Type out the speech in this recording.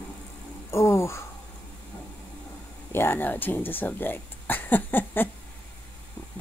Oh, yeah, I know, I changed the subject.